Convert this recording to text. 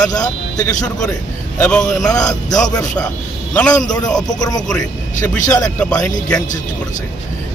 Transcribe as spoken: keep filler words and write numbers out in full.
গাঁজা থেকে শুরু করে এবং নানা দেহ ব্যবসা, নানান ধরনের অপকর্ম করে সে বিশাল একটা বাহিনী, গ্যাং সৃষ্টি করেছে।